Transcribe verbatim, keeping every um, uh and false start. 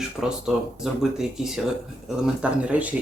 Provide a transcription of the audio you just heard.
Просто зробити якісь елементарні речі.